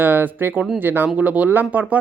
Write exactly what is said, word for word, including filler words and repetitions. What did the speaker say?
Spray করুন, যে নামগুলো বললাম পরপর।